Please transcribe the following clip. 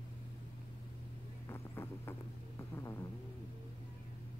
(no speech)